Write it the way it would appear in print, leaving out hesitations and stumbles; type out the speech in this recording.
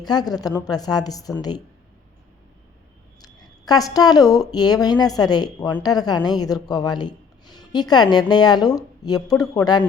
ఏకాగ్రతను ప్రసాదిస్తుంది. కష్టాలు ఏవైనా సరే ఒంటరిగానే ఎదుర్కోవాలి. ఇక నిర్ణయాలు ఎప్పుడు కూడా.